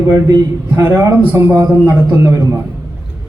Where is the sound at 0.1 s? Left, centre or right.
Right.